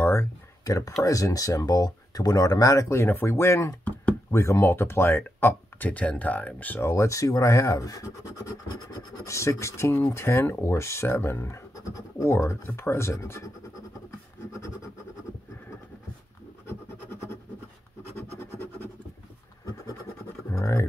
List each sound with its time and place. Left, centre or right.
0.0 s a sound: left
0.7 s speech: left
6.9 s speech: left
16.6 s scratch: left
20.5 s speech: left